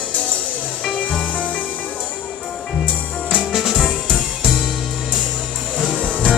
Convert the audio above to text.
(no speech)